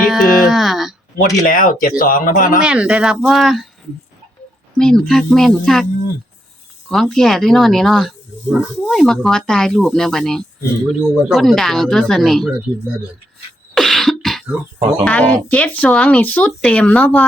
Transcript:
นี่คือ งวดที่แล้ว 72 นะพ่อเนาะ แม่นแต่ละพ่อ แม่นคัก แม่นคัก ของแท้ด้วยเนาะนี่เนาะ โอ้ย มาขอถ่ายรูปเนี่ยบัดนี้ คนดังตัวซะนี่ พ่อสมปอง อัน 72 นี่สุดเต็มเนาะพ่อ